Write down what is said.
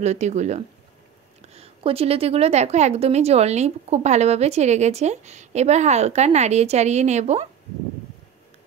লতিগুলো। কচুলতিগুলো দেখো একদমই জল নেই, খুব ভালোভাবে ছেড়ে গেছে। এবার হালকা নাড়িয়ে চাড়িয়ে নেব।